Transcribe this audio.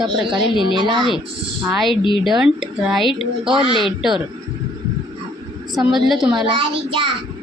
प्रकारे लिहिलेलं आहे. I didn't write a letter. समजलं तुम्हाला?